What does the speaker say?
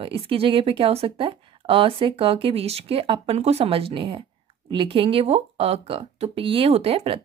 इसकी जगह पे क्या हो सकता है, अ से क के बीच के अपन को समझने हैं, लिखेंगे वो अ क। तो ये होते हैं।